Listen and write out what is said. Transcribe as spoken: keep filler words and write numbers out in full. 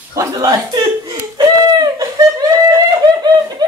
خوش الله.